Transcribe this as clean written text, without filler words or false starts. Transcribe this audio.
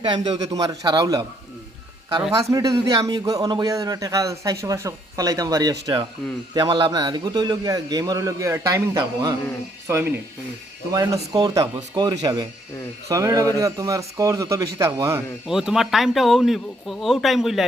Time দেও তে তোমার সারাও লাভ। কারণ 5 মিনিটে যদি আমি অনো বইয়া টেকা 400-500 ফালাইতাম পারি এক্সট্রা, তে আমার লাভ না। আর এগু তো অইলো গিয়া, গেমর অইলো গিয়া টাইমিং থাকবো, হ্যাঁ, 6 মিনিট। তোমার এনে স্কোর থাকবো, স্কোর হিসাবে। 6 মিনিটের ভিতরে তোমার স্কোর যত বেশি থাকবো, হ্যাঁ। ও, তোমার টাইমটা ও নি, ও টাইম কইলা।